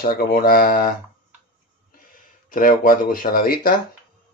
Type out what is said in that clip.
Echar como unas 3 o 4 cucharaditas.